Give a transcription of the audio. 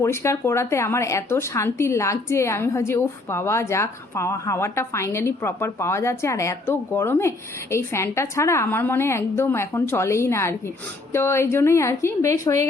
পরিষ্কার করাতে আমার এত শান্তি লাগছে, আমি ভাবছি উফ বাবা, যা হাওয়াটা ফাইনালি প্রপার পাওয়া যাচ্ছে। আর এত গরমে এই ফ্যানটা ছাড়া আমার মনে একদম এখন চলেই না আর কি। তো এই জন্যই আর কি বেশ হয়ে।